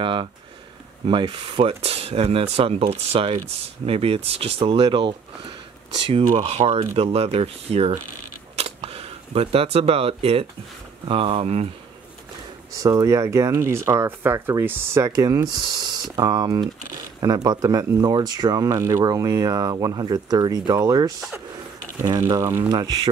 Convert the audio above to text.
my foot, and it's on both sides. Maybe it's just a little too hard, the leather here. But that's about it. So yeah, again, these are factory seconds, and I bought them at Nordstrom, and they were only $130. And I'm not sure.